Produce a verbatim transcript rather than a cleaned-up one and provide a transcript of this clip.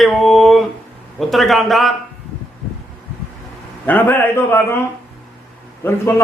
ఓం. ఉత్తరకాండ ఎనభై ఐదో భాగం తెలుసుకుందాం.